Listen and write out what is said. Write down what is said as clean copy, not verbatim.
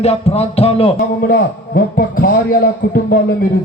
ఆ ప్రాంతాల్లో నామమున గొప్ప కార్యాల కుటుంబాల్లో మీరు.